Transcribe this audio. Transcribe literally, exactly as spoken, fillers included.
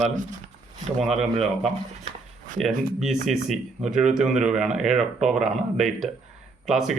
മൂന്നാല് കമ്പനി നോക്കാം. N B C C നൂറ്റി എഴുപത്തി മൂന്ന് രൂപയാണ്. ഏഴ് ഒക്ടോബറാണ് ഡേറ്റ്. ക്ലാസിക്.